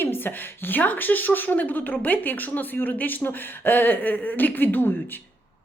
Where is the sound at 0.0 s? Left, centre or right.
Left.